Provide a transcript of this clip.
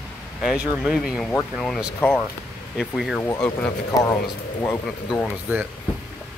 As you're moving and working on this car, if we hear, we'll open up the car on this, we'll open up the door on this Vette.